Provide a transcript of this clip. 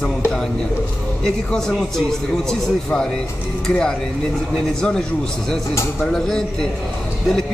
Montagna. E che cosa consiste? Consiste di creare nelle zone giuste, senza disturbare la gente, delle